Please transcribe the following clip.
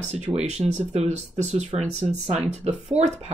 Situations if this was, for instance, sine to the fourth power.